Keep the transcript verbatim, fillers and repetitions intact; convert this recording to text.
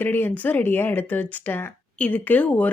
இன்க்ரீடியன்ஸும் ரெடியாக எடுத்து வச்சிட்டேன். இதுக்கு ஒரு.